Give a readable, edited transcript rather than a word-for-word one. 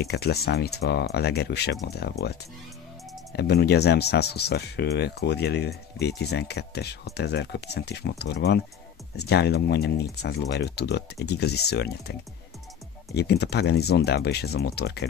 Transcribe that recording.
Leszámítva a legerősebb modell volt. Ebben ugye az M120-as kódjelű V12-es 6000 köbcentis motor van, ez gyárilag majdnem 400 lóerőt tudott, egy igazi szörnyeteg. Egyébként a Pagani Zondába is ez a motor került.